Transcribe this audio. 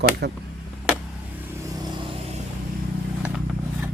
ก่อนครับ